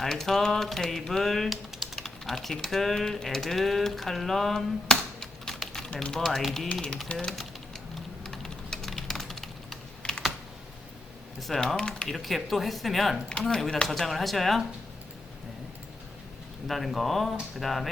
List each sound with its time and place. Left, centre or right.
0.0 s typing: centre
2.0 s speech: centre
5.5 s typing: centre
5.9 s speech: centre
6.1 s typing: centre
7.1 s speech: left
8.2 s typing: centre
10.0 s typing: left
11.3 s speech: centre
11.8 s speech: centre
12.0 s typing: centre
13.4 s speech: centre
13.8 s typing: centre
16.6 s typing: centre